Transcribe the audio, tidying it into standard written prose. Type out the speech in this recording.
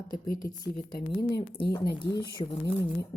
Пити ці вітаміни і надіюсь, що вони мені.